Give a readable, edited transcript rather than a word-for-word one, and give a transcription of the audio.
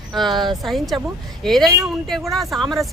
సహించము. ఏదైనా ఉంటే కూడా సామరస్య.